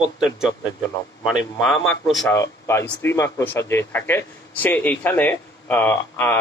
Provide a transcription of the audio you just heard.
অপত্যের যত্নের জন্য, মানে মা মাকড়সা বা স্ত্রী মাকড়সা যে থাকে সে এইখানে।